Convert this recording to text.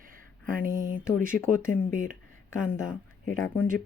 आणि थोडीशी कोथिंबीर, कांदा हे टाकून जी.